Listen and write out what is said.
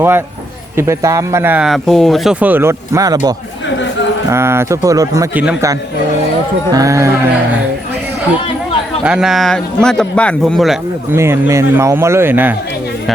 ราะว่าสิไปตามอันน่ะผู้โซเฟอร์รถมาแล้วบ่ โซเฟอร์รถมากินน้ำกัน อันน่ะมาจากบ้านผมพุ่นแหละแม่นแม่นเหมามาเลยนะ